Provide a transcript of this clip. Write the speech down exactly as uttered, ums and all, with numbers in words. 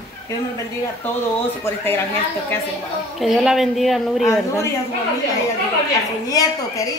Que Dios nos bendiga a todos por este gran gesto que hacen. Que Dios la bendiga, Nuri, ¿verdad? a Nuri, a su familia y a su, a su nieto querido.